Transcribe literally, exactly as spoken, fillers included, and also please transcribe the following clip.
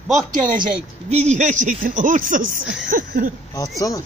Bak gelecek. Video çektin uğursuz. Atsana.